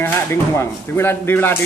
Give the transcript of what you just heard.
นะฮะดึงห่วง ถึงเวลาดึง